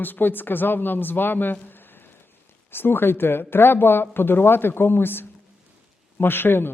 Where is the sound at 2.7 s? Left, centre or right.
Left.